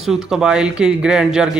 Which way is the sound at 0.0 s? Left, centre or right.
Centre.